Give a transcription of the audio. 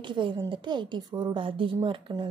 85 வந்துட்டு 84ஓட அதிகமாக இருக்குன்னு.